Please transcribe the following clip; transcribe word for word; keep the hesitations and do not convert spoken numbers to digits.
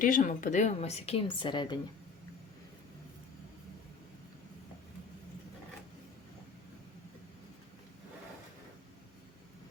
Ріжемо, подивимося, який він всередині.